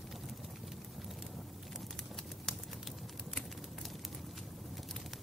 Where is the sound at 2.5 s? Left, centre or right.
Centre.